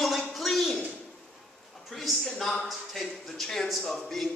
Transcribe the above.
Clean. A priest cannot take the chance of being